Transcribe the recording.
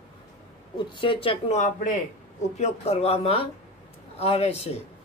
ઉત્સેચકનો આપણે ઉપયોગ કરવામાં આવે છે.